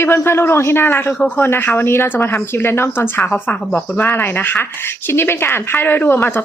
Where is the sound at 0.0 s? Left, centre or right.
Left.